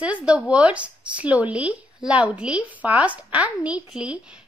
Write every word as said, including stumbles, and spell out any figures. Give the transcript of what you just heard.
The words slowly, loudly, fast and neatly.